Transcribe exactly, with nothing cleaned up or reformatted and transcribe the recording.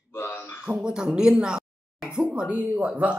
Vâng. Không có thằng điên nào hạnh phúc mà đi gọi vợ.